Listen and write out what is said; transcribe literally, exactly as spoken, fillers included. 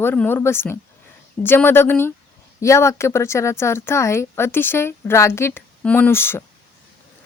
मोर बसणे. जमदग्नी या वाक्यप्रचाराचा अर्थ आहे अतिशय रागीट मनुष्य.